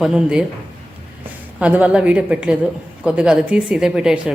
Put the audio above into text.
పని ఉంది, అందువల్ల వీడియో పెట్టలేదు. కొద్దిగా అది తీసి ఇదే పెట్టేసాడు.